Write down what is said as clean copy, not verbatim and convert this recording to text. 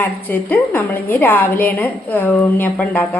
അരച്ചിട്ട് നമ്മളിനി രാവിലെയാണ് ഉണ്ണിയപ്പം ഉണ്ടാക്കാൻ.